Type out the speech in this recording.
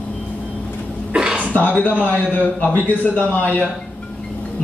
സ്ഥാപിതമായത് അവികസിതമായ.